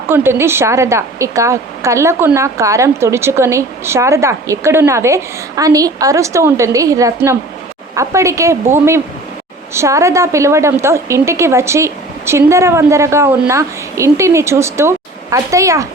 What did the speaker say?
ఉంటుంది శారద. ఇక కళ్ళకున్న కారం తుడుచుకొని శారద ఎక్కడున్నావే అని అరుస్తూ ఉంటుంది రత్నం. అప్పటికే భూమి శారద పిలవడంతో ఇంటికి వచ్చి చిందరవందరగా ఉన్న ఇంటిని చూస్తూ, అత్తయ్య.